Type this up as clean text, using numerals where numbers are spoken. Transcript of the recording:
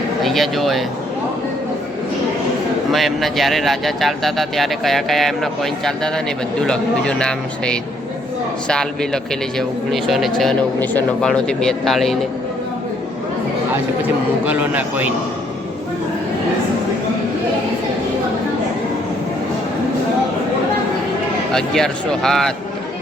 અહીંયા જો એમાં એમના જ્યારે રાજા ચાલતા હતા ત્યારે કયા કયા એમના કોઈન ચાલતા હતા ને એ બધું લખ્યું છે, નામ સહિત. સાલ બી લખેલી છે, 1906 ને 1999થી 42 ને. આ છે પછી મુગલોના કોઈન. 1107.